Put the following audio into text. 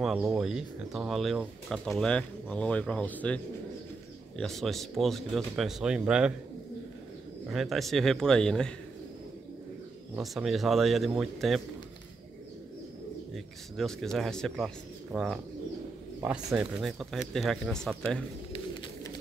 Um alô aí. Então valeu, Catolé, um alô aí pra você e a sua esposa, que Deus abençoe. Em breve a gente vai se ver por aí, né? Nossa amizade aí é de muito tempo e que, se Deus quiser, vai ser pra sempre, né? Enquanto a gente estiver aqui nessa terra.